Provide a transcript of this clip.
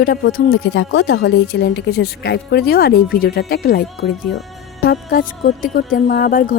ভিডিওটা প্রথম দেখে থাকো তাহলে এই চ্যানেলটাকে সাবস্ক্রাইব করে দিও আর এই ভিডিওটাতে একটা লাইক করে দিও। সব কাজ করতে করতে মা আবার ঘর।